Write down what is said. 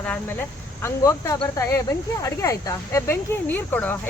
ಅದಾದ್ಮೇಲೆ ಹಂಗೆ ಹೋಗ್ತಾ ಬರ್ತಾ, ಏ ಬೆಂಕಿ ಅಡುಗೆ ಆಯ್ತಾ, ಏ ಬೆಂಕಿ ನೀರು ಕೊಡು.